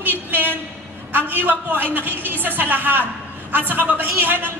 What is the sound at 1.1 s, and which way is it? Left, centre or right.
A man's voice, right.